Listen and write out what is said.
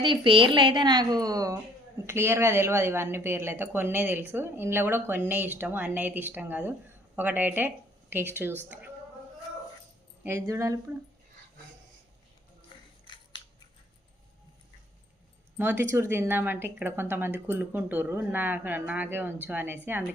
ఈ పేర్లు అయితే నాకు క్లియర్గా తెలియదు. ఇవన్నీ పేర్లు అయితే కొన్నే తెలుసు. ఇందులో కూడా కొన్నే ఇష్టము, అన్నీ అయితే ఇష్టం కాదు. ఒకటైతే టేస్ట్ చూస్తా. ఏది చూడాలి ఇప్పుడు? మోతిచూరు తిందామంటే ఇక్కడ కొంతమంది కుళ్ళుకుంటుర్రు, నాకే ఉంచు అనేసి. అందుకే.